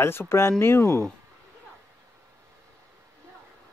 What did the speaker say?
This is brand new.